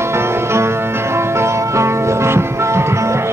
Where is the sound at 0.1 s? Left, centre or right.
Right.